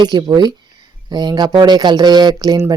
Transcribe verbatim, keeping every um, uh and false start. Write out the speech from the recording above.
போய் எங்கள் அப்பாவுடைய கல்லறையை க்ளீன் பண்ணி.